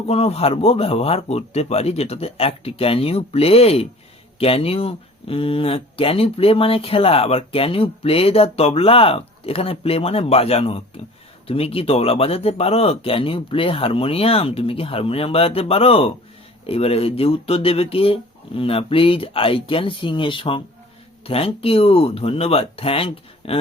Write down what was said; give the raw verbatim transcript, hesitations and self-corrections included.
কোনো ভার্বও ব্যবহার করতে পারি যেটাতে একটি। Can you play? Can you can you play মানে খেলা। আবার can you play the tabla? এখানে প্লে মানে বাজানো। তুমি কি তবলা বাজাতে পারো? Can you play harmonium? তুমি কি হারমোনিয়াম বাজাতে পারো? এবারে যে উত্তর দেবে কে? না, please, I can sing a song. Thank you, ধন্যবাদ। Thank.